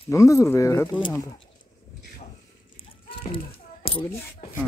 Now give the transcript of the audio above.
2-10 रुपये है तो यहाँ पे। हो गया।